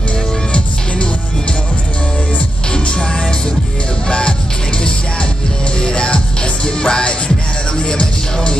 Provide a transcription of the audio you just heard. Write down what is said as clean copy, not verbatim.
It's been one of those days. You try and forget about it. Take a shot and let it out. Let's get right. Now that I'm here, baby, show me.